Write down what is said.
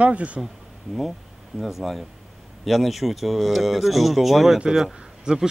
Чи що? Ну, не знаю. Я не чув цього спілкування. Давайте я запишу.